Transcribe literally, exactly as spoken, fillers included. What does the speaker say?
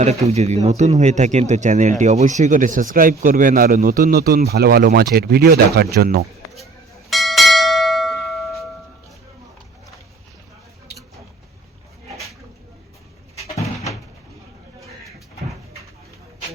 কেউ যদি নতুন হয়ে থাকেন তো চ্যানেলটি অবশ্যই করে সাবস্ক্রাইব করবেন আরও নতুন নতুন ভালো ভালো মাছের ভিডিও দেখার জন্য।